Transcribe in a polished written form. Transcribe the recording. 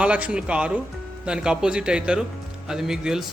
మహాలక్ష్ములు car దానికి opposite అవుతారు, అది మీకు తెలుసు.